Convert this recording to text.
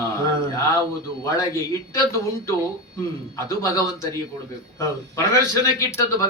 ಯಾವುದು ಒಳಗೆ ಇಟ್ಟದ್ದು ಉಂಟು ಅದು ಭಗವಂತನಿಗೆ ಕೊಡಬೇಕು. ಪ್ರದರ್ಶನಕ್ಕೆ ಇಟ್ಟದ್ದು.